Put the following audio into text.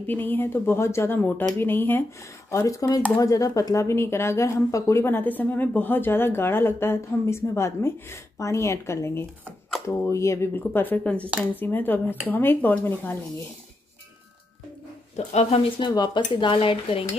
भी नहीं है तो बहुत ज़्यादा मोटा भी नहीं है और इसको हमें बहुत ज़्यादा पतला भी नहीं करना। अगर हम पकौड़ी बनाते समय हमें बहुत ज़्यादा गाढ़ा लगता है तो हम इसमें बाद में पानी ऐड कर लेंगे। तो ये अभी बिल्कुल परफेक्ट कंसिस्टेंसी में है। तो अब इसको हम एक बाउल में निकाल लेंगे। तो अब हम इसमें वापस से दाल ऐड करेंगे।